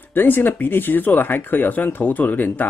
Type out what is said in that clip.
人形的比例其实做的还可以啊，虽然头做的有点大。